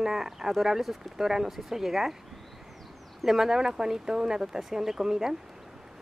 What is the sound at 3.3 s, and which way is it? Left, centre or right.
Speech, centre.